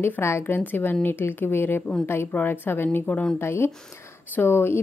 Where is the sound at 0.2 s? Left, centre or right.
Left.